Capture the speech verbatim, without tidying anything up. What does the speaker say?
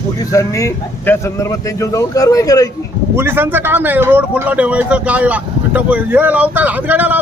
पोलिसांनी त्या संदर्भात त्यांच्यावर जाऊन कारवाई करायची. पोलिसांचं काम आहे रोड खुल्ला ठेवायचं. काय हे लावतात, हातगाड्या.